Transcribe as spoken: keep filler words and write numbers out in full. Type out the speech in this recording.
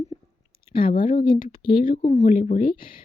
আবারও কিন্তু এরকম হলে পরে।